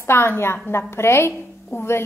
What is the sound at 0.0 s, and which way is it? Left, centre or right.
A woman's voice, left.